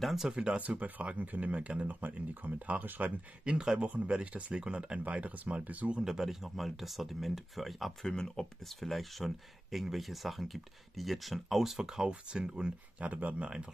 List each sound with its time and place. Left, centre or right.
0.0 s speech: centre
0.6 s speech: right
1.9 s speech: right
3.4 s speech: right
3.8 s speech: right
5.0 s speech: right
6.0 s speech: centre
8.0 s speech: centre
8.6 s speech: centre
12.1 s speech: right
13.0 s speech: right